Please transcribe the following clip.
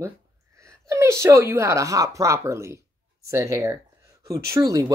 Let me show you how to hop properly, said Hare, who truly